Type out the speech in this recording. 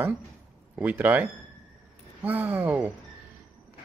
We try. Wow.